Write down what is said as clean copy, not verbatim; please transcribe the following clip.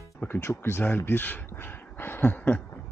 Bakın çok güzel bir